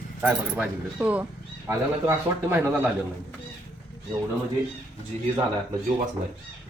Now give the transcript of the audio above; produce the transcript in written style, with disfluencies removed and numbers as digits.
काय बघ माझ्याकडे. हो. आल्याला तर असं वाटतं महिना झाला आलेला नाही. एवढं म्हणजे जे हे झालं, आपला जीव बसलाय.